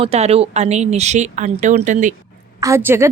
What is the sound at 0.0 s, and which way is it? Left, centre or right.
Speech, right.